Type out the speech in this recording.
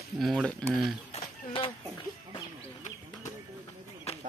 3.